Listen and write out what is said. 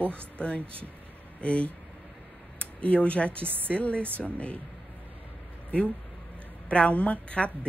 Importante, ei? E eu já te selecionei, viu? Para uma cadeira.